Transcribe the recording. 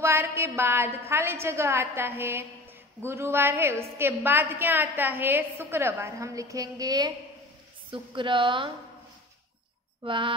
के बाद खाली जगह आता है। गुरुवार है, उसके बाद क्या आता है? शुक्रवार। हम लिखेंगे शुक्रवार।